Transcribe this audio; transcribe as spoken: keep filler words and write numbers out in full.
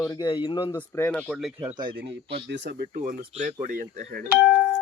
ಅವರಿಗೆ ಇನ್ನೊಂದು ಸ್ಪ್ರೇನ ಕೊಡ್ಲಿಕ್ಕೆ ಹೇಳ್ತಾ ಇದ್ದೀನಿ. ಇಪ್ಪತ್ತು ದಿವಸ ಬಿಟ್ಟು ಒಂದು ಸ್ಪ್ರೇ ಕೊಡಿ ಅಂತ ಹೇಳಿ.